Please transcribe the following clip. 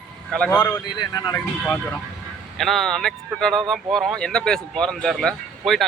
போகிற வழியில் என்ன நடக்குதுன்னு பார்க்குறோம். ஏன்னா அன்எக்ஸ்பெக்டடாக தான் போகிறோம். எந்த பிளேஸுக்கு போகிறோன்னு தெரில. போயிட்டு.